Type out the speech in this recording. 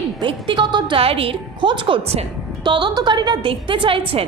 ব্যক্তিগত ডায়েরির খোঁজ করছেন। তদন্তকারীরা দেখতে চাইছেন।